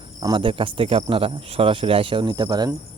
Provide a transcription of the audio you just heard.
আমাদের কাছ থেকে আপনারা সরাসরি আইসাও নিতে পারেন।